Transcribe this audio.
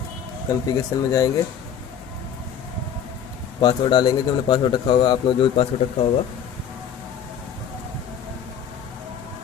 Configuration में जाएंगे, password डालेंगे जो हमने पासवर्ड रखा होगा, आपने जो भी पासवर्ड रखा होगा।